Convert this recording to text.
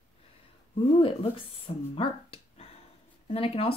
Ooh, it looks smart. And then I can also